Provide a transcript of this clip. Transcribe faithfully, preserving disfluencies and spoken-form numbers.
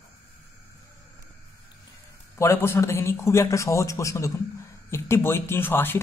পরের প্রশ্নটা দেখে নিই, খুবই একটা সহজ প্রশ্ন। দেখুন, একটি বই তিনশো আশি।